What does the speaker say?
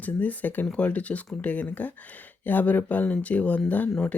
Second quality చూసుకుంటే కనుక 50 రూపాయల నుంచి 100, 100.